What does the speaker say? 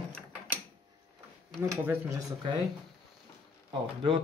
No powiedzmy, że jest ok. O, było.